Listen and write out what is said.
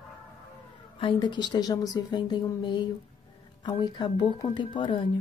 Ainda que estejamos vivendo em um meio a um Icabô contemporâneo.